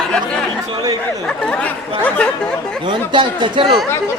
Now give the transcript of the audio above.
Yontang jejer lho.